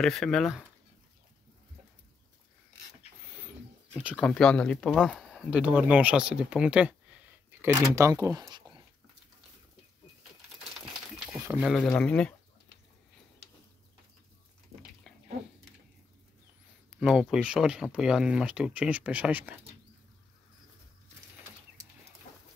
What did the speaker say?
Femela. Aici campioană Lipova, de 2 ori 96 de puncte, fiică din Tancu, cu femelă de la mine. 9 puișori, apoi nu mai știu, 15, 16.